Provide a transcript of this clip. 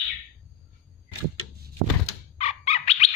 (no speech)